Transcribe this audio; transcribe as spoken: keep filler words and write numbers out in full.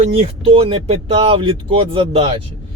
Ніхто не питав LeetCode задачі.